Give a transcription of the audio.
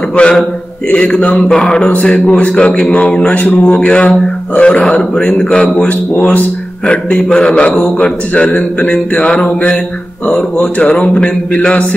पर एकदम पहाड़ों से गोश्त का कीमा उड़ना शुरू हो गया और हर परिंद का गोश्त पोस्त हड्डी पर अलग होकर चारों परिंद तैयार हो गए और वो चारों परिंद बिला।